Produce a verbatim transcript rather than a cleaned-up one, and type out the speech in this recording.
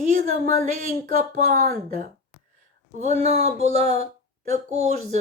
Сиділа маленька панда. Вона була також.